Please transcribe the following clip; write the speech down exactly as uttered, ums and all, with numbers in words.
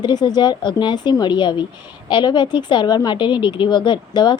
હજાર ઓગણએંસી મળી આવી. એલોપેથિક સારવાર માટેની ડિગ્રી વગર દવા.